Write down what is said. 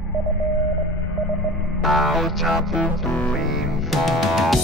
Ahotsa.info.